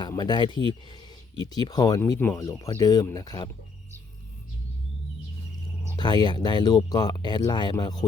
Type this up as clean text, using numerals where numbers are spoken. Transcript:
ามมาได้ที่ อิทธิพรมีดหมอหลวงพ่อเดิมนะครับ ถ้าอยากได้รูปก็ add ไลน์มาคุย